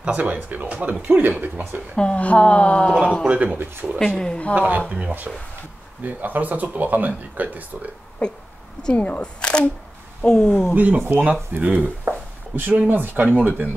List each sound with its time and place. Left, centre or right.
0.0 s speech: right
2.0 s a woman's voice: left
3.3 s speech: right
3.5 s speech: right
4.0 s speech: centre
4.6 s speech: right
4.8 s speech: centre
6.0 s speech: right
8.9 s a woman's voice: left
10.7 s speech: right